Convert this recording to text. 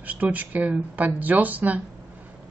Штучки под десна.